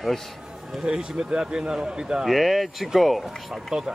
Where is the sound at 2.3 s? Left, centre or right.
Centre.